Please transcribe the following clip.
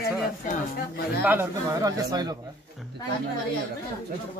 पालहरूको भएर अलिकति सहिलो भयो।